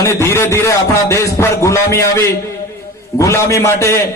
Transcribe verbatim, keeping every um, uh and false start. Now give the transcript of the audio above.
અને ધીરે ધીરે આપણા દેશ પર ગુલામી આવી. ગુલામી માટે.